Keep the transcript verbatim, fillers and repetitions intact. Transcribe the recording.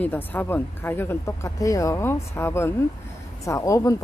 사 번 가격은 똑같아요. 사 번. 자, 오 번.